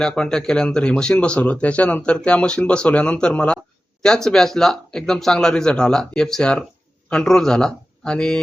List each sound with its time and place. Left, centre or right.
0.0 s speech: centre